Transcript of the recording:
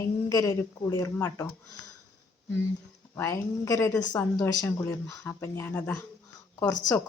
ഭയങ്കര ഒരു കുളിർമ കേട്ടോ. ഭയങ്കര ഒരു സന്തോഷം, കുളിർമ. അപ്പം ഞാനതാ കുറച്ചൊക്കെ.